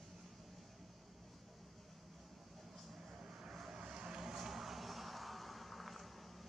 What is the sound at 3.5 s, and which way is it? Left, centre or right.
Vehicle, centre.